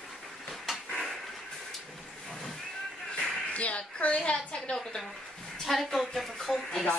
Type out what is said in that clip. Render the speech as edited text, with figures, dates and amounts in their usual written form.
Yeah, Curly had technical difficulties.